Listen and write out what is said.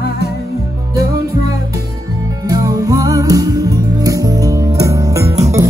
I don't trust no one.